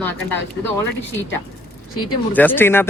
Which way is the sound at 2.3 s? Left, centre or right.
Centre.